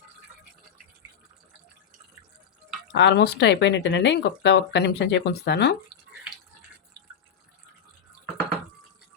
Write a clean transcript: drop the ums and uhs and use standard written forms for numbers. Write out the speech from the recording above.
Almost అయిపోయినట్టేనండి. ఇంకొక నిమిషం సేపు ఉంచుతాను.